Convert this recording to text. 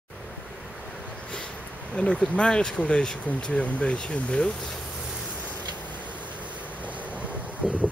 En ook het Maris College komt weer een beetje in beeld.